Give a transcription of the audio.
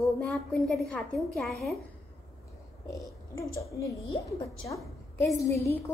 तो मैं आपको इनका दिखाती हूँ क्या है। रुक जाओ लिली बच्चा। गाइस लिली को।